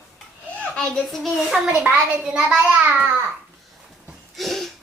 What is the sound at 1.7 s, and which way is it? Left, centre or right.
A child's voice, right.